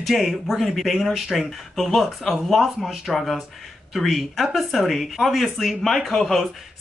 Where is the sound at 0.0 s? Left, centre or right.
Centre.